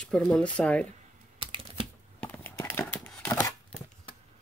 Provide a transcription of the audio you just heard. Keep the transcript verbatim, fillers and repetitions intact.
Put them on the side.